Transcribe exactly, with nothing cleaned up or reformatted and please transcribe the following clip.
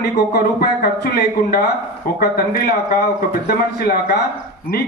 నీకు ఒక్క రూపాయి ఖర్చు లేకుండా ఒక తండ్రిలాగా, ఒక పెద్ద మనిషిలాగా నీ.